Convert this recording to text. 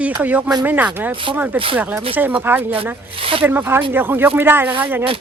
ที่เขายกมันไม่หนักนะเพราะมันเป็นเปลือกแล้วไม่ใช่มะพร้าวอย่างเดียวนะ ถ้าเป็นมะพร้าวอย่างเดียวคงยกไม่ได้นะคะ อย่างนั้น